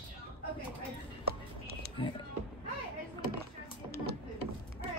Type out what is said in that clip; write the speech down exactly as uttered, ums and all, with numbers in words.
Okay, I just, hi, I just want to make sure I'm getting enough food. All right.